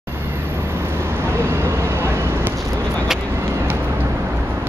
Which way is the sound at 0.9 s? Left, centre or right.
Right.